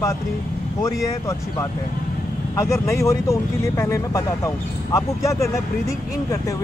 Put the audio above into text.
बात नहीं, हो रही है तो अच्छी बात है, अगर नहीं हो रही तो उनके लिए पहले मैं बताता हूँ आपको क्या करना है। ब्रीदिंग इन करते हुए।